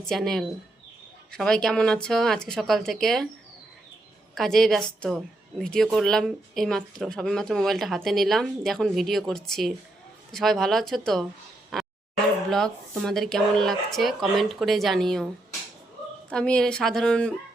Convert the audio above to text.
Channel. সবাই কেমন আছো? আজকে সকাল থেকে কাজেই ব্যস্ত, ভিডিও করলাম এইমাত্র, সবেমাত্র মোবাইলটা হাতে নিলাম, এখন ভিডিও করছি। তো সবাই ভালো আছো তো? আমার ব্লগ তোমাদের কেমন লাগছে কমেন্ট করে জানিও। আমি সাধারণ।